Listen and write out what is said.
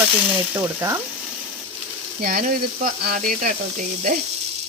ഒക്കെ ഇങ്ങനെ ഇട്ട് കൊടുക്കാം. ഞാനും ഇതിപ്പോൾ ആദ്യമായിട്ടാട്ടോ ചെയ്തത്.